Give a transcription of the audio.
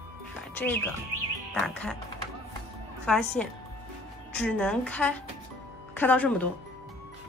把这个打开，发现只能开到这么多。